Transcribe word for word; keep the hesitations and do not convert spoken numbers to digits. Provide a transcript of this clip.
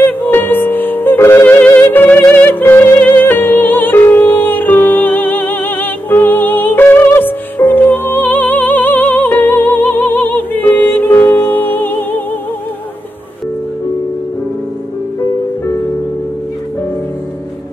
Vivi te adoramus, Dominum.